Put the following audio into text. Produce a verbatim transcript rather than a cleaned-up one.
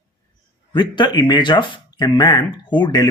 With the image of a man who delivered.